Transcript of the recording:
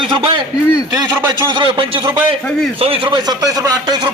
20 रुपये, 23 रुपये, 24 रुपये, 25 रुपये, 26 रुपये, 27 रुपये, 28 रुपये.